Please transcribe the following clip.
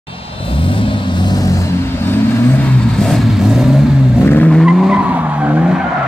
(no speech)